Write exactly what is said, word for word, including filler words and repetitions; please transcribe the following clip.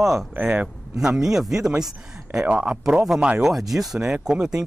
é, na minha vida, mas é, a prova maior disso, né, como eu tenho